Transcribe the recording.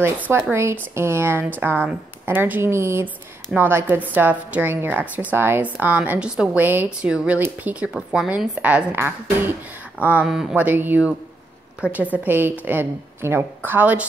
Sweat rate and energy needs and all that good stuff during your exercise, and just a way to really peak your performance as an athlete, whether you participate in, college.